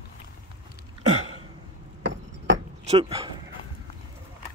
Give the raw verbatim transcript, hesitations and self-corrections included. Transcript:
Two.